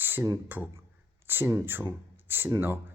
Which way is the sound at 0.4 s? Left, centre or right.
Right.